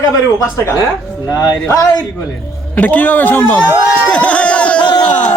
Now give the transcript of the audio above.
টাকা বেরোবো, 5 টাকা। হ্যাঁ? এটা কিভাবে সম্ভব?